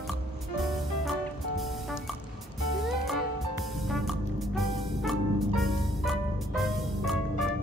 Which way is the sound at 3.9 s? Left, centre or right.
Centre.